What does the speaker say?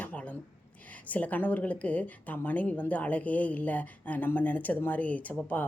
வாழணும். சில கணவர்களுக்கு தான் மனைவி வந்து அழகே இல்லை, நம்ம நினச்சது மாதிரி சிவப்பாக.